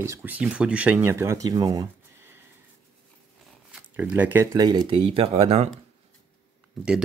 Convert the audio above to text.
Et ce coup-ci, il me faut du shiny impérativement. Hein. Le Glaquette, là, il a été hyper radin. Dead